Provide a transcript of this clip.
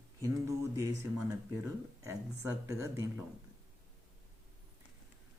హిందూ దేశం అనే పేరు ఎగ్జాక్ట్గా దీంట్లో ఉంటుంది.